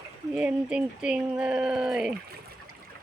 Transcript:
เย็นจริงๆเลย